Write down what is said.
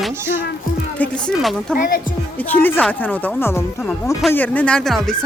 Tamam, onu alalım. Teklisini mi alın? Tamam. Evet, çünkü İkili zaten o da. Onu alalım, tamam. Onu koy yerine, nereden aldıysan.